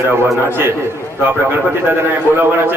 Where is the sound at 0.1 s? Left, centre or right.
Right.